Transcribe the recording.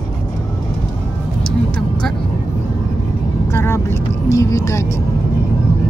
Там кораблик не видать.